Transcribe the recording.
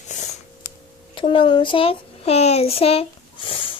투명색, 회색.